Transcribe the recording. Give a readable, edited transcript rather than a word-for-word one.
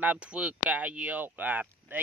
ដើមធ្វើការយកអា